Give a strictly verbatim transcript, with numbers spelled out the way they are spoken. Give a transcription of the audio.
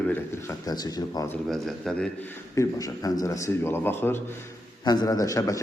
Elektrik xəttləri çəkilib hazır vəziyyətdədir. Birbaşa pəncərəsi yola baxır. Pəncərədə şəbəkə.